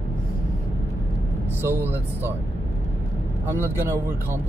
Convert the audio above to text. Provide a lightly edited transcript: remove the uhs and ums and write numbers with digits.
So let's start. I'm not gonna overcomplicate.